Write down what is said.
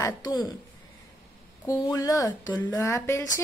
તું. કુલ તો લ આપેલ છે.